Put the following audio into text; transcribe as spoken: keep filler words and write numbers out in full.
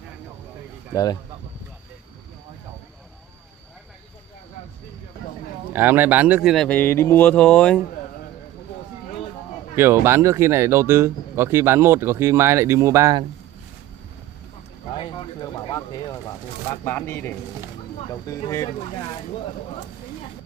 Đây đây. À, hôm nay bán nước thì này phải đi mua thôi. Kiểu bán nước khi này đầu tư, có khi bán một, có khi mai lại đi mua ba. Đấy, xưa bảo bác thế rồi, bảo bác bán đi để đầu tư thêm.